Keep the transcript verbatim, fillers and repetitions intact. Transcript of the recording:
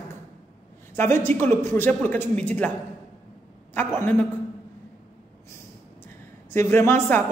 Ça veut dire que le projet pour lequel tu médites là, à quoi? C'est vraiment ça.